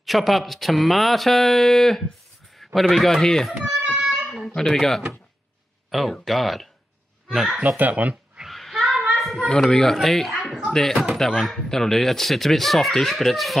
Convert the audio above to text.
Chop up tomato. What do we got here? What do we got? Oh, God. No, not that one. What do we got? Hey, there, that one. That'll do. It's a bit softish, but it's fine.